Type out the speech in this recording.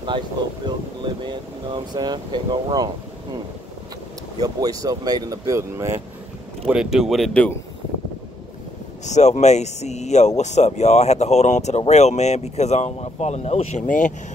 Nice little building to live in, you know what I'm saying? Can't go wrong. Your boy Selfmade in the building, man. What it do, what it do? Self-made CEO. What's up, y'all? I had to hold on to the rail, man, because I don't want to fall in the ocean, man.